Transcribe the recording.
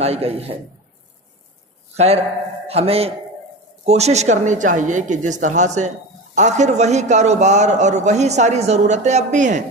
गई है। खैर, हमें कोशिश करनी चाहिए कि जिस तरह से आखिर वही कारोबार और वही सारी ज़रूरतें अब भी हैं।